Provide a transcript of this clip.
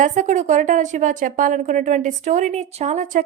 దర్శకుడు కొరటాల శివ చెప్పాలనుకున్నటువంటి స్టోరీని చాలా